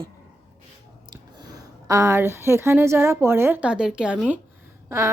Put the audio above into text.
আর এখানে যারা পড়ে তাদেরকে আমি